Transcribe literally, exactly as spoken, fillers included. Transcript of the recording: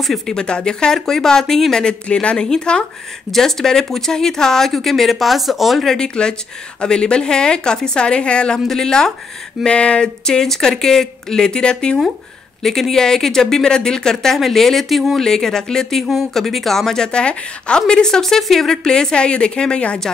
Fifty बता दिया। खैर कोई बात नहीं, मैंने लेना नहीं था, जस्ट मैंने पूछा ही था क्योंकि मेरे पास already clutch available है, काफ़ी सारे हैं अल्हम्दुलिल्लाह। मैं चेंज करके लेती रहती हूँ, लेकिन यह है कि जब भी मेरा दिल करता है मैं ले लेती हूँ, ले के रख लेती हूँ, कभी भी काम आ जाता है। अब मेरी सबसे फेवरेट प्लेस है, ये देखें मैं यहाँ जा।